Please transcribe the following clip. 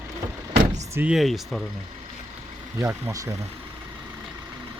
З цієї сторони. Як машина.